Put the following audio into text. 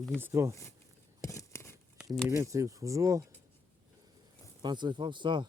Ognisko się mniej więcej utworzyło. Panzerfausta.